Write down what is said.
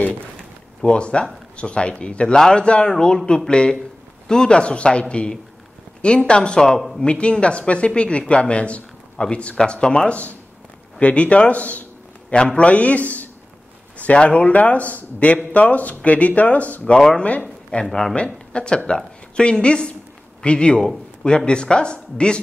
Towards the society. It's a larger role to play to the society in terms of meeting the specific requirements of its customers, creditors, employees, shareholders, debtors, creditors, government, environment, etc. So in this video, we have discussed these.